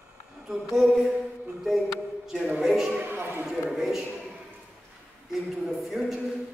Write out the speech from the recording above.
To take generation after generation into the future.